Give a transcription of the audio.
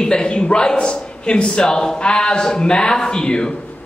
That he writes himself as Matthew.